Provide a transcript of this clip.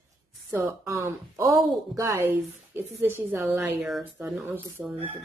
So, oh guys, you see she's a liar, so not she said.